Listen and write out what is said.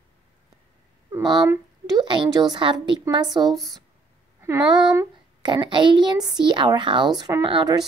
Mom, do angels have big muscles? Mom, can aliens see our house from outer